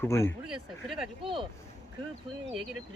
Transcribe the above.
그분이. 모르겠어요. 그래가지고 그 분 얘기를.